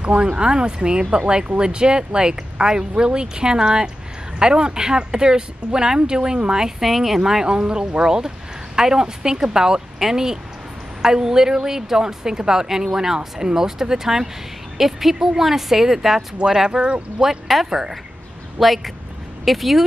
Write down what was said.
Going on with me, but like legit, like I really cannot, I don't have, there's, when I'm doing my thing in my own little world, I don't think about any, I literally don't think about anyone else. And most of the time, if people want to say that that's whatever, whatever. Like, if you